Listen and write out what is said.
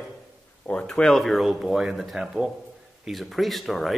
or a 12-year-old boy in the temple. He's a priest, all right.